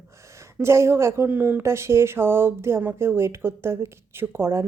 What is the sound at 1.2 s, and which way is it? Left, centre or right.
Speech, right.